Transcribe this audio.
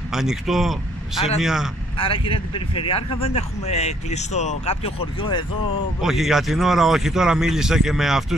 Ανοιχτό σε μια... Άρα, κύριε Αντιπεριφερειάρχα, δεν έχουμε κλειστό κάποιο χωριό εδώ; Όχι, για την ώρα όχι. Τώρα μίλησα και με αυτούς.